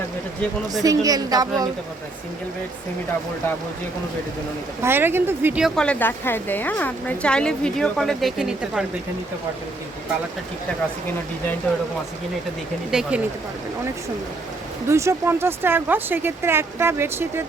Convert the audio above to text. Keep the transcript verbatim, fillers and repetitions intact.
থাকবে। এটা যে কোনো বেডের জন্য Single, double। নিতে পারবেন, single bed, semi double, double, যে কোনো বেডের জন্য নিতে পারবেন। ভাইরা কিন্তু ভিডিও কলে দেখায় দেয়, হ্যাঁ, আপনার চাইলে ভিডিও কলে দেখে নিতে পারবেন। দেখে নিতে পারবেন কিন্তু কালারটা ঠিকঠাক আছে কিনা, ডিজাইনটা এরকম আছে কিনা, এটা দেখে নিতে পারবেন। দেখে নিতে পারবেন। অনেক সুন্দর। দুইশো পঞ্চাশ টাকা গজ, সেক্ষেত্রে একটা বেডশিটের।